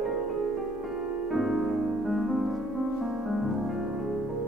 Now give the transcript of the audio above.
(no speech)